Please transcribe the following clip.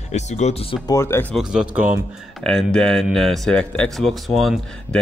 is to go to supportxbox.com and then select Xbox One, then